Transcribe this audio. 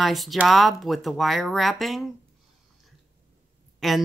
Nice job with the wire wrapping. And